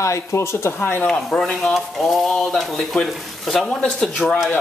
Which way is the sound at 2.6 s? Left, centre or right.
Centre.